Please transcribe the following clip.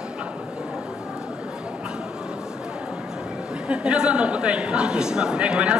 皆さんのお答えお聞きしますね。ごめんなさい。